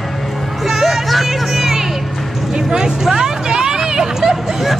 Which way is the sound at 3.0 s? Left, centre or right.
Centre.